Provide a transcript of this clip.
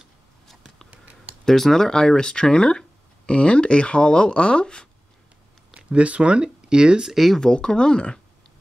There's another Iris Trainer, and a holo of, this one is a Volcarona.